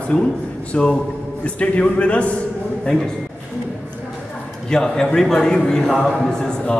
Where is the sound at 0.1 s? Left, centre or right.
Centre.